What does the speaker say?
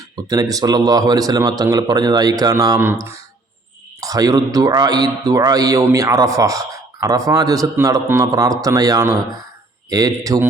മുത്തുനബി സല്ലല്ലാഹു അലൈഹി വസല്ലമ തങ്ങൾ പറഞ്ഞതായി കാണാം, ഖൈറു ദുആഇ ദുആഇ യൗമി അറഫ. അറഫ ദിവസത്തിൽ നടത്തുന്ന പ്രാർത്ഥനയാണ് ഏറ്റവും.